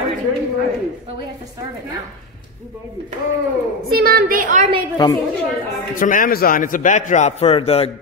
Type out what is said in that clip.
But we have to serve it now. See, Mom, they are made with kimchi. It's from Amazon. It's a backdrop for the